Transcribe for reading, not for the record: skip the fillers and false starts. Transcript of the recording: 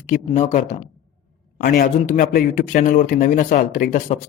Skip न करता. आणि अजून तुम्ही आपल्या यूट्यूब चॅनलवरती नवीन असाल तर एकदा सबस्क्राईब.